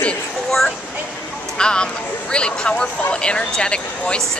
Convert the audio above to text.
Did four really powerful, energetic voices.